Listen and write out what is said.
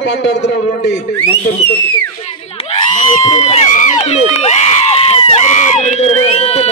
మాట్లాడుతున్నటువంటి మంత్రులు మన ఎప్పుడు నాయకులు చంద్రబాబు నాయుడు గారు కూడా ఎంతో.